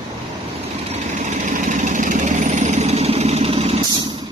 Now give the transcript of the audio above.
(no speech)